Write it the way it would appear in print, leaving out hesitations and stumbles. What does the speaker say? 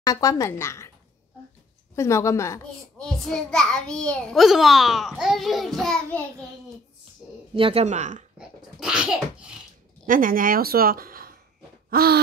关门啦？为什么要关门？你吃大便。为什么？我煮大便给你吃。你要干嘛？那奶奶要说啊。